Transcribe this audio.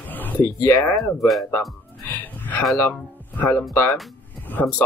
Thì giá về tầm 25, 25 8, 26.